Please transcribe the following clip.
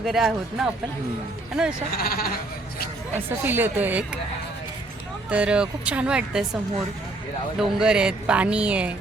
वगैरे आहोत ना आपण, है ना? असं फील येतो एक. तर खूप छान वाटतंय. समोर डोंगर आहेत, पाणी आहे.